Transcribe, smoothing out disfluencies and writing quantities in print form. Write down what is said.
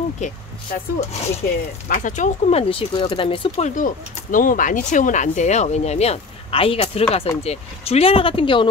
이렇게 자, 이렇게 마사 조금만 넣으시고요. 그 다음에 숯볼도 너무 많이 채우면 안 돼요. 왜냐면 아이가 들어가서 이제 줄리아나 같은 경우는.